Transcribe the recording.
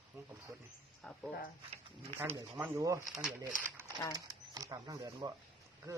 วงกลมสุดนี่ ค่ะปู่ ค่ะ มีทางเดินของมันอยู่ ทางเดินเลข ค่ะ มันตามทางเดินบ่